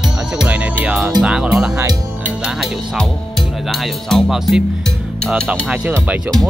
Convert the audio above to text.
Chiếc củ đẩy này thì giá của nó là giá 2,6 triệu, chiếc này giá 2,6 triệu bao ship. Tổng hai chiếc là 7,1 triệu.